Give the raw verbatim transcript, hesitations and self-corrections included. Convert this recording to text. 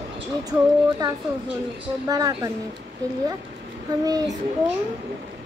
ये छोटा सा होल को बड़ा करने के लिए हमें इसको।